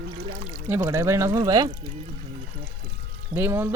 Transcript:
এই বকটা এবারে নাজমুল ভাই। দেই মোহন।